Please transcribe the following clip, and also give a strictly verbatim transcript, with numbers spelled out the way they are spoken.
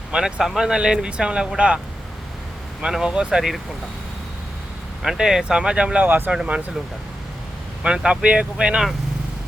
మనకు సంబంధం లేని విషయంలో కూడా మనం ఒక్కోసారి ఇరుక్కుంటాం. అంటే సమాజంలో అటువంటి మనుషులు ఉంటారు. మనం తప్పు చేయకపోయినా.